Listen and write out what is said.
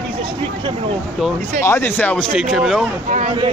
He's a street criminal. I didn't say I was a street criminal.